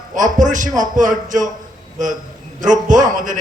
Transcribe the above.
অপরিসীম অপরিহার্য দ্রব্য আমাদের।